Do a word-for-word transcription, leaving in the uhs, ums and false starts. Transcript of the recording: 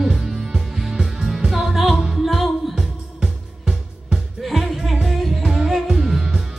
No, no, no. Hey, hey, hey.